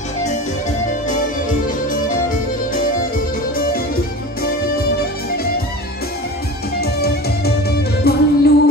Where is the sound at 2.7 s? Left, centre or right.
Left.